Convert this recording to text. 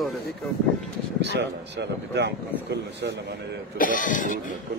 هذيك. ان شاء الله، ان شاء الله بدعمكم الكل، ان شاء الله معناها تضافر جهودنا الكل.